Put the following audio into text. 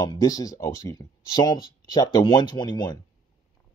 This is, oh, excuse me, Psalms chapter 121.